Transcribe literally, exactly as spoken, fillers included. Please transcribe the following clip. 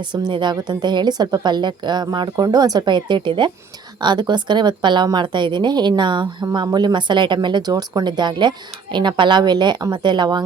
ಸುಮ್ಮನೆ ಇದಾಗುತ್ತೆ ಅಂತ ಹೇಳಿ ಸ್ವಲ್ಪ ಪಲ್ಯ ಮಾಡಿಕೊಂಡು ಒಂದು ಸ್ವಲ್ಪ ಎತ್ತಿಟ್ಟಿದ್ದೆ. ಅದಕ್ಕೋಸ್ಕರ ಇವತ್ತು ಪಲಾವ್ ಮಾಡ್ತಾಯಿದ್ದೀನಿ. ಇನ್ನು ಮಾಮೂಲಿ ಮಸಾಲೆ ಐಟಮ್ ಎಲ್ಲ ಜೋಡಿಸ್ಕೊಂಡಿದ್ದೆ ಆಗಲೇ. ಇನ್ನು ಪಲಾವ್ ಎಲೆ ಮತ್ತು ಲವಂಗ.